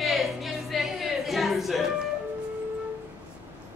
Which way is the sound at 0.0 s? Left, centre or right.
Centre.